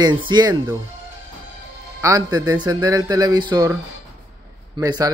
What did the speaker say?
Enciendo. Antes de encender el televisor, me sale.